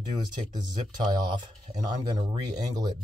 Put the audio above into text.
Do is take the zip tie off, and I'm going to re-angle it.